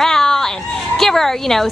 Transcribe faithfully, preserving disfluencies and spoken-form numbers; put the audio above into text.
And give her, you know,